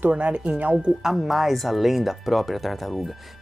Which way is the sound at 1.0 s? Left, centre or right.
Centre.